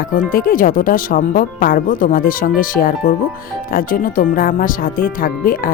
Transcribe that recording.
এখন থেকে যতটা সম্ভব পারবো তোমাদের সঙ্গে শেয়ার করব, তার জন্য তোমরা আমার সাথে থাকবে।